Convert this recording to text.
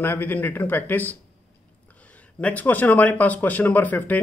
है with in written practice. Next question हमारे पास question number 15।